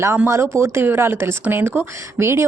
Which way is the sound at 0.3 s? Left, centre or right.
Right.